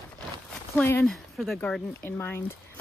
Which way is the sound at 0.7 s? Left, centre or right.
Centre.